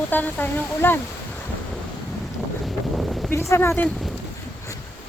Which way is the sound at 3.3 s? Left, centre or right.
Left.